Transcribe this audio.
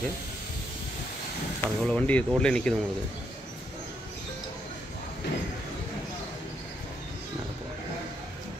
பாருங்கள், இவ்வளோ வண்டி ரோட்லேயே நிற்கிது உங்களுக்கு. மேலே போகலாம்.